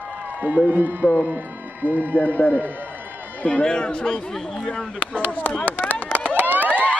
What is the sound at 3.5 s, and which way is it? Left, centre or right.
Speech, left.